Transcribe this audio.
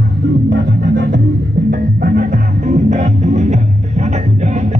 (no speech)